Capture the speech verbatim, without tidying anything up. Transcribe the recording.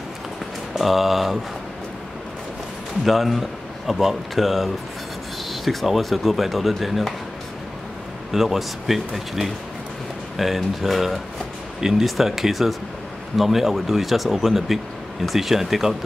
Uh, done about uh, six hours ago by Doctor Daniel. The dog was spayed actually, and uh, in these type of cases, normally I would do is just open a big incision and take out.